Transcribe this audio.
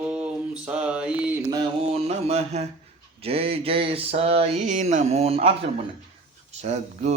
ஓம் சாயி நமோ நம, ஜெய் ஜெய் சாயி நமோ. ஆப்ஷன் பண்ணு. சத்குரு.